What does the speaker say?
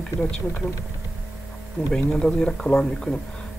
که چی می‌کنیم؟ به این اندازه را کلان می‌کنیم.